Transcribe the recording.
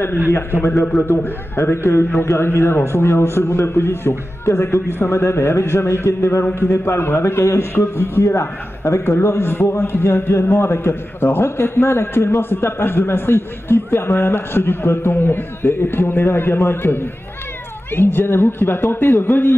Millière qui emmène le peloton avec une longueur et demie d'avance. On vient en seconde position. Kazakh d'Augustin Madamet avec Jamaïcaine des Vallons qui n'est pas loin, avec Irish Cocky qui est là, avec Loris Borin qui vient également, avec Rocketman actuellement, c'est Apache de Massery qui ferme la marche du peloton. Et puis on est là également avec Indiana Vous qui va tenter de venir.